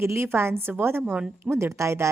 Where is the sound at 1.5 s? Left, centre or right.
Right.